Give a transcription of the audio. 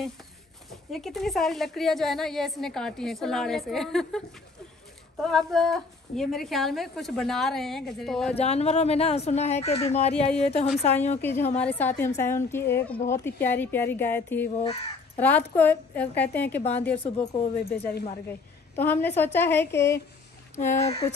ये कितनी सारी लकड़ियाँ जो है ना ये इसने काटी हैं कुल्हाड़े से। तो अब ये मेरे ख्याल में कुछ बना रहे हैं गजरेला। तो जानवरों में ना सुना है कि बीमारी आई है, तो हमसाइयों की जो हमारे साथ ही हमसाइयों उनकी एक बहुत ही प्यारी प्यारी गाय थी, वो रात को कहते हैं कि बांधी और सुबह को वे बेचारी मर गई। तो हमने सोचा है कि कुछ।